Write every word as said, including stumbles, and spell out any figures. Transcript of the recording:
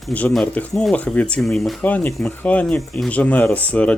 Інженер-технолог, авіаційний механік, механік, інженер з.